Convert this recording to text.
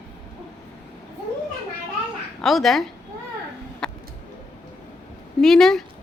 ಹೌದಾ? ನೀನು?